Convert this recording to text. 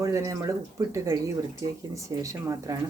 അപ്പോൾ തന്നെ നമ്മൾ ഉപ്പിട്ട് കഴുകി വൃത്തിയാക്കിയതിന് ശേഷം മാത്രമാണ്.